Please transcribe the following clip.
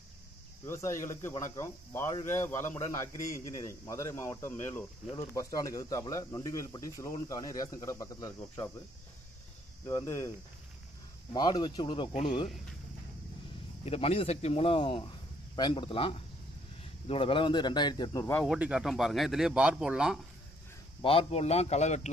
விவசாயிகளுக்கு வணக்கம். வாழ்க வளமுடன். அக்ரி இன்ஜினியரிங், மதுரை மாவட்டம் மேலூர் பஸ் ஸ்டாண்டுக்கு எதிர்த்தாப்புல நொண்டிகோயில்பட்டி சிலுவன் காலனி ரேஷன் கடை பக்கத்தில் இருக்க ஒர்க் ஷாப்பு. இது வந்து மாடு வச்சு விழுற கொழு. இதை மனித சக்தி மூலம் பயன்படுத்தலாம். இதோட விலை வந்து 2800 ரூபா. ஓட்டி காட்டுறோம் பாருங்கள். இதுலேயே பார் போடலாம், களை வெட்டலாம்.